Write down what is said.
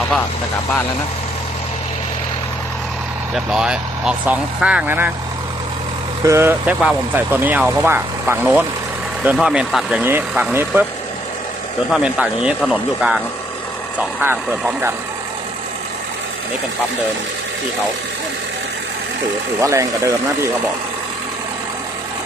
เราก็จะกลับบ้านแล้วนะ เรียบร้อย ออกสองข้างแล้วนะ คือเช็ควาล์วผมใส่ตัวนี้เอาเพราะว่าฝั่งโน้น เดินท่อเมนตัดอย่างนี้ ฝั่งนี้ปุ๊บ เดินท่อเมนตัดอย่างนี้ ถนนอยู่กลาง สองข้างเปิดพร้อมกัน อันนี้เป็นปั๊มเดิมที่เขา ถือว่าแรงกว่าเดิมนะพี่เขาบอก